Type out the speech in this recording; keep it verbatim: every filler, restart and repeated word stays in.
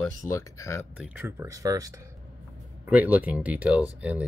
Let's look at the troopers first. Great looking details in the